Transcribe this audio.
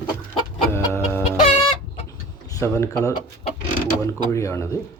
7 colour പൂവൻ കോഴിയാണിത്.